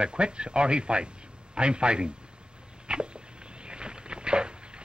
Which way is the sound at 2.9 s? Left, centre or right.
Right.